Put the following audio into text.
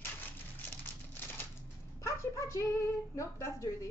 Patchy, patchy. Nope, that's jersey.